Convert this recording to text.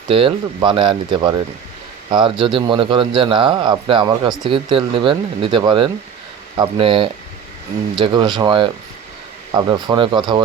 তেল বানায় নিতে পারেন। আর যদি মনে করেন যে না, আপনি আমার কাছ থেকে তেল নেবেন, নিতে পারেন। আপনি যে কোনো সময় আপনার ফোনে কথা।